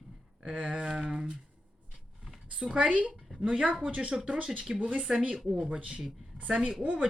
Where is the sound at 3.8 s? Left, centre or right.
Right.